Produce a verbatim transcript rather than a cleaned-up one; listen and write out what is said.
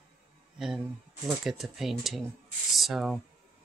and look at the painting. So.